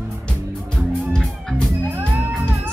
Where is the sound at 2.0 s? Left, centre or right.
Right.